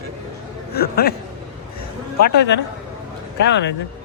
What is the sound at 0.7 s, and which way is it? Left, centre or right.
Speech, left.